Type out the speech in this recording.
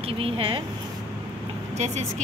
की भी है। जैसे इसकी।